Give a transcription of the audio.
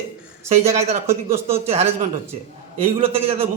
সেই জায়গায় তারা ক্ষতিগ্রস্ত হচ্ছে, হ্যারাসমেন্ট হচ্ছে। এইগুলো থেকে যাতে।